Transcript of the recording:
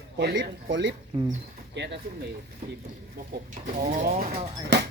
โปลิป โปลิป แกะแต่ซุ่มนี่ที่บ่ครบ อ๋อ เอาไอ้